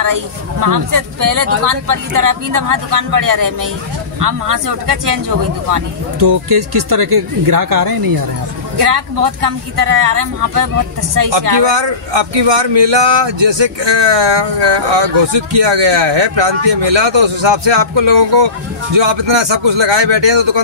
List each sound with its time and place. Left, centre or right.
0.0 s speech: right
11.6 s speech: right